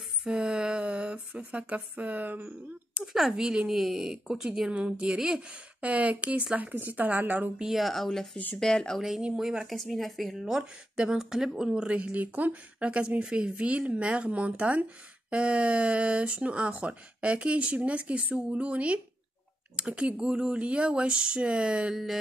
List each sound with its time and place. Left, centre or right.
0.2 s speech: centre; by 2.3 s right
3.1 s speech: centre
3.3 s speech: centre
4.6 s speech: right
7.7 s speech: centre
9.4 s speech: centre
9.8 s speech: centre
11.9 s speech: right
21.9 s speech: centre